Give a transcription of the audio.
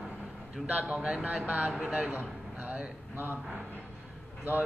Chúng ta có cái navbar bên đây rồi. Đấy, ngon. Rồi.